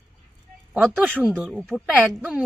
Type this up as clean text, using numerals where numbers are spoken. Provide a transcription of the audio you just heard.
কত সুন্দর, উপরটা একদম।